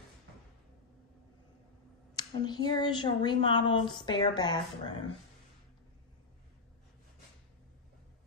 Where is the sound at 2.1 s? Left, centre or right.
Centre.